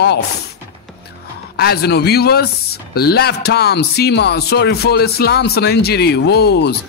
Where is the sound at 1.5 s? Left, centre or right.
Left.